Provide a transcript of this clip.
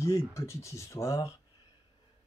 Une petite histoire.